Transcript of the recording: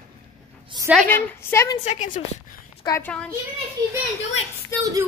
7 second subscribe challenge. Even if you didn't do it, still do